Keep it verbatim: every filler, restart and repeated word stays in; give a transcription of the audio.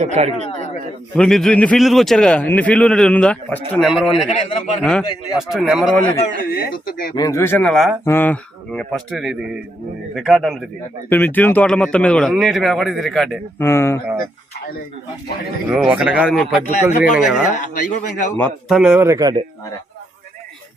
కాడికి. ఇప్పుడు మీరు ఇన్ని ఫీల్డ్ వచ్చారు కదా, ఇన్ని ఫీల్డ్ ఉన్నట్టు ఉందా? First number one ఇది. ఆ? First number one ఇది. మేము చూసిన ఆ. ఫస్ట్ ఇది రికార్డ్ అంటే ఇది. ఇప్పుడు మీరు తిరిగిన తోటల మొత్తం మీద కూడా? అన్నిటి మీద కూడా ఇది రికార్డే. ఆ. ఇప్పుడు ఒకటి కాదు, మేము పది దుక్కలు తిరిగినాం కదా, మొత్తం మీద కూడా రికార్డే.